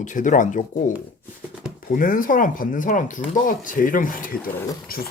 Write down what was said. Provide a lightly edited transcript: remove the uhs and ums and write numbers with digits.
제대로 안 적고 보내는 사람 받는 사람 둘 다 제 이름으로 돼 있더라고요. 주소.